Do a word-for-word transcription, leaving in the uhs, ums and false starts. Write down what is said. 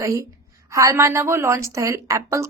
રહી. હાલમાં નવો લોન્ચ થયેલ એપલ.